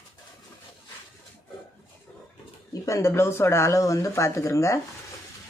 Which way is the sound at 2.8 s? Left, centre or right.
Left.